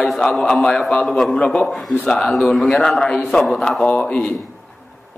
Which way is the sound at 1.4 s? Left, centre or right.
Centre.